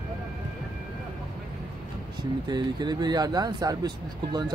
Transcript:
Şimdi tehlikeli bir yerden serbest vuruş kullanacak.